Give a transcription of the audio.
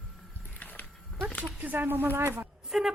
Bak çok güzel mamalar var. Sana.